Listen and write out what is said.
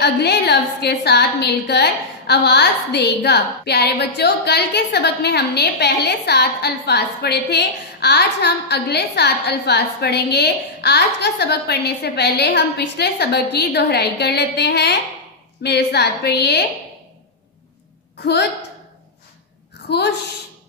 अगले लफ्ज के साथ मिलकर आवाज देगा। प्यारे बच्चों, कल के सबक में हमने पहले 7 अल्फाज पढ़े थे। आज हम अगले 7 अल्फाज पढ़ेंगे। आज का सबक पढ़ने से पहले हम पिछले सबक की दोहराई कर लेते हैं। मेरे साथ पढ़िए। खुद, खुश।